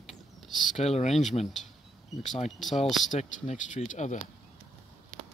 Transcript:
Scale arrangement. Looks like tiles stacked next to each other.